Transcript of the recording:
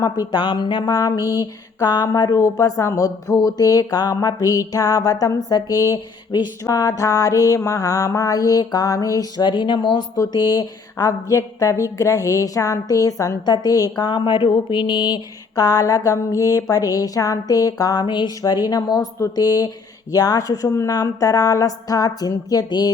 कामपितां नमामि। कामरूपसमुद्भूते कामपीठावतंसके विश्वाधारे महामाये कामेश्वरि नमोऽस्तु ते। अव्यक्तविग्रहे शान्ते सन्तते कामरूपिणे कालगम्ये परे शान्ते कामेश्वरि नमोऽस्तु ते। या सुषुम्नान्तरालस्था चिन्त्यते।